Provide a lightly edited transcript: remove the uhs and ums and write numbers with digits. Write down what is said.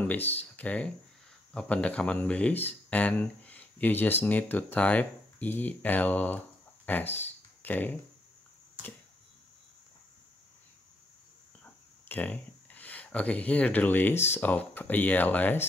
Base. Okay, open the Commandbase and you just need to type ELS. Okay, here the list of ELS.